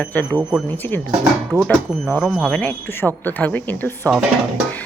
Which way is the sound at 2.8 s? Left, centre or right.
Left.